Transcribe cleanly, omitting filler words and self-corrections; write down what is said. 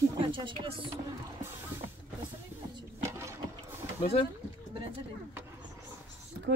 بسه؟